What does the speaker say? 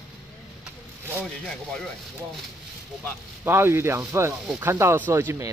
鲍鱼2份，我看到的时候已经没。